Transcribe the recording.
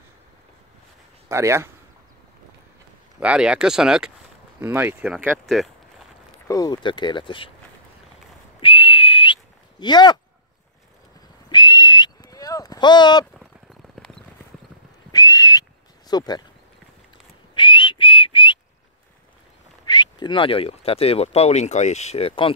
Várjál. Várjál, köszönök. Na, itt jön a kettő. Hú, tökéletes. Ja! Hopp! Szuper. Nagyon jó. Tehát ő volt Paulinka és Kant.